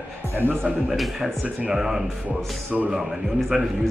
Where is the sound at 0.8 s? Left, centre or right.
Centre.